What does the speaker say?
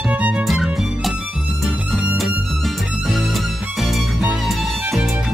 (no speech)